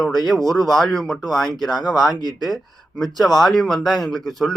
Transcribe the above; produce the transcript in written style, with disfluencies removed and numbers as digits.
ஒரு வால்யூம் மட்டும் வாங்கிக்கிறாங்க. வாங்கிட்டு மிச்ச வால்யூம் வந்தால் எங்களுக்கு சொல்லு.